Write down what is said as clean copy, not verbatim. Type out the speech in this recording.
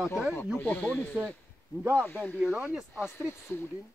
Atë ju po thoni se nga vendi i rënies Astrit Sulin.